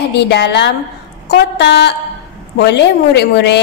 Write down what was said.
Di dalam kotak. Boleh murid-murid?